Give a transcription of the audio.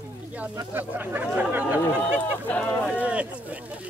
Я не.